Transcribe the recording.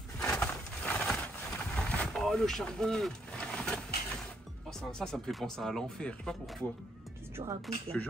Oh, le charbon. Oh, ça me fait penser à l'enfer, je sais pas pourquoi. Qu'est-ce que tu racontes là? Je te jure.